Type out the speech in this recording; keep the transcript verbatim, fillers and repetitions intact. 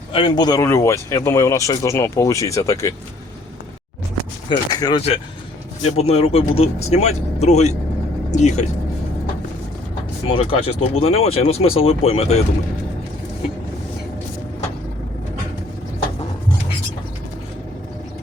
А він буде рулювати. Я думаю, у нас щось должно получиться таке. Короче, я одною рукою буду знімати, другою їхати. Може, качество буде не очень, но смысл ви поймете, я думаю.